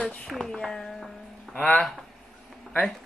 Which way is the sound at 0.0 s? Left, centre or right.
Left.